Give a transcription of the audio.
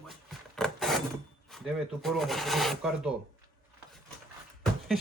Диви, ту поробок, кардон.